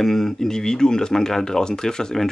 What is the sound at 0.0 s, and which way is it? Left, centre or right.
Speech, centre.